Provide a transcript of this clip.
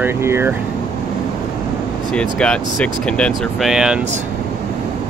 Right here. See, it's got 6 condenser fans.